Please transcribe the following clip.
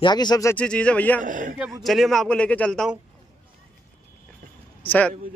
यहाँ की सबसे अच्छी चीज़ है भैया। चलिए मैं आपको लेके चलता हूँ सर।